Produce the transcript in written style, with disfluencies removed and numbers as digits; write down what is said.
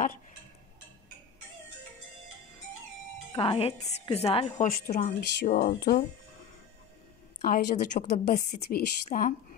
Gayet güzel, hoş duran bir şey oldu. Ayrıca da çok da basit bir işlem.